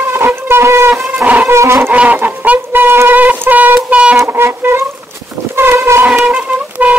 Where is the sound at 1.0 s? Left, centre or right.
Centre.